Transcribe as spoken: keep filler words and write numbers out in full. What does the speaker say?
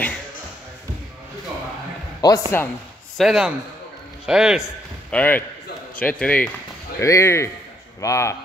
Osam, sedam, šest, pet, četiri, tri, dva.